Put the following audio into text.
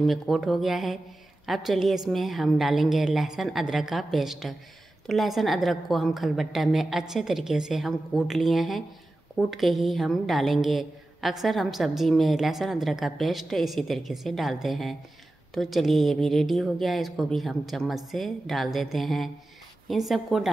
में कोट हो गया है। अब चलिए इसमें हम डालेंगे लहसुन अदरक का पेस्ट। तो लहसुन अदरक को हम खलबट्टा में अच्छे तरीके से हम कूट लिए हैं, कूट के ही हम डालेंगे। अक्सर हम सब्जी में लहसुन अदरक का पेस्ट इसी तरीके से डालते हैं। तो चलिए ये भी रेडी हो गया है, इसको भी हम चम्मच से डाल देते हैं। इन सबको।